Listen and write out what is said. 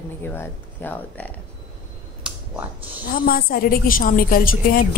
करने के बाद क्या होता है। हम आज सैटरडे की शाम निकल चुके हैं।